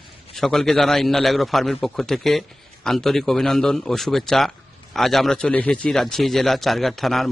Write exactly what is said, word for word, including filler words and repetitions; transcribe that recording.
সকলকে জানাই ইন্নাল অ্যাগ্রো ফার্মের পক্ষ থেকে আন্তরিক অভিনন্দন ও শুভেচ্ছা। আজ আমরা চলে এসেছি রাজশাহী জেলা চারঘাট থানার।